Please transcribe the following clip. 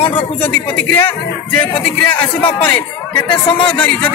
ରଖୁଛନ୍ତି ପ୍ରତିକ୍ରିୟା, ଯେ ପ୍ରତିକ୍ରିୟା ଆସିବା ପରେ କେତେ ସମୟ ଧରି ଯଦି।